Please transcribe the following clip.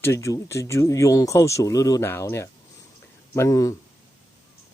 จะ โยงเข้าสู่ฤดูหนาวเนี่ย มัน